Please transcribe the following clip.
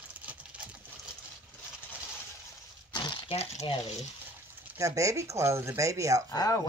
It's got heavy. Got baby clothes, a baby outfit. Oh,